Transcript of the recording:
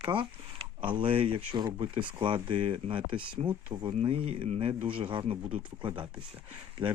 Але якщо робити склади на тасьму, то вони не дуже гарно будуть викладатися. Для